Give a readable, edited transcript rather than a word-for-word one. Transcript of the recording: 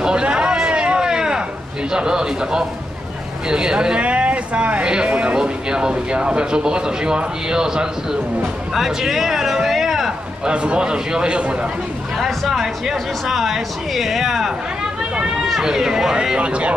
20、20块。紧来，没歇困啊，无物件，无物件，后壁剩无到10箱啊，1、2、3、4、5。来一个啊，两个啊。后壁剩无到10箱，欲歇困啊。来三个，只是三个，四个啊。四个。